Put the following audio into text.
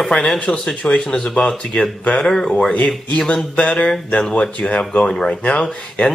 Your financial situation is about to get better or even better than what you have going right now, and